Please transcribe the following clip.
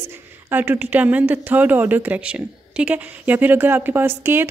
To determine the third order correction, ठीक है। या फिर अगर आपके पास के।